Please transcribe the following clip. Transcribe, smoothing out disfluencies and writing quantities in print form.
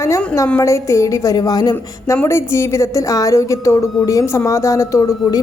ധനം നമ്മളെ തേടി വരുവാനും നമ്മുടെ ജീവിതത്തിൽ ആരോഗ്യത്തോടു കൂടിയും സമാധാനത്തോടു കൂടിയും.